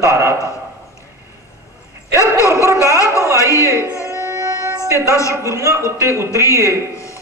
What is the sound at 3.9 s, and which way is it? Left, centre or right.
Music, left.